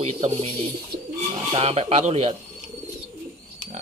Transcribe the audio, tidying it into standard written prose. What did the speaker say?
Hitam ini. Nah, sampai paruh lihat. Nah,